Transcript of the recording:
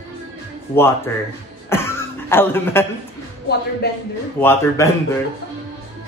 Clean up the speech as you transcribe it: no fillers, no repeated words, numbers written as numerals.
Water. Element. Waterbender. Waterbender.